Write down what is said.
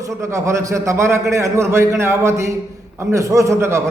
100% ફરક છે. તમારા કણે, અનવરભાઈ કણે આવવાથી અમને 100% ફરક.